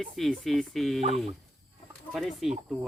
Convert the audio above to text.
4 ซีซี ก็ได้ 4 ตัว